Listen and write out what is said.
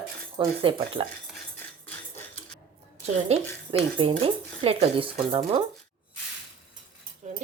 కొంతసేపట్ల. చూడండి, వేగిపోయింది. ప్లేట్లో తీసుకుందాము. చూడండి.